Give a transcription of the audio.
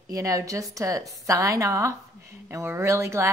You know, just to sign off, and we're really glad.